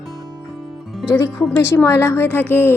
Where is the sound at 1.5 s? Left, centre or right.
Left.